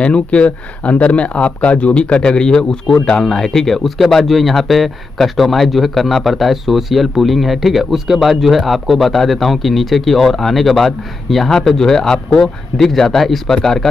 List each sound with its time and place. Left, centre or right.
0.0 s a man's voice: left; by 13.8 s centre